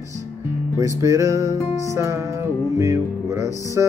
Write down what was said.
Com esperança o meu coração.